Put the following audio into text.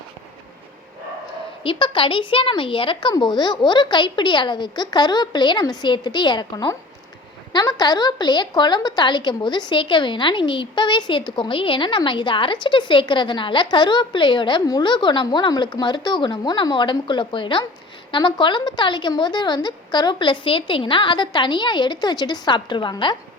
இப்போ கடைசியாக நம்ம இறக்கும்போது ஒரு கைப்பிடி அளவுக்கு கருவேப்பிலையை நம்ம சேர்த்துட்டு இறக்கணும். நம்ம கருவேப்பிலையை குழம்பு தாளிக்கும் போது சேர்க்க வேணாம், நீங்கள் இப்போவே சேர்த்துக்கோங்க. ஏன்னா நம்ம இதை அரைச்சிட்டு சேர்க்கறதுனால கருவேப்பிலையோட முழு குணமும் நம்மளுக்கு மருத்துவ குணமும் நம்ம உடம்புக்குள்ளே போயிடும். நம்ம குழம்பு தாளிக்கும் போது வந்து கருவேப்பிலை சேர்த்திங்கன்னா அதை தனியாக எடுத்து வச்சுட்டு சாப்பிட்ருவாங்க.